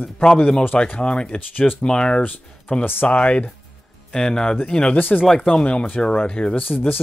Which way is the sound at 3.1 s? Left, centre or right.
Left.